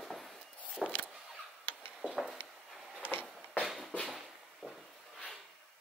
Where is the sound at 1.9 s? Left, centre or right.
Centre.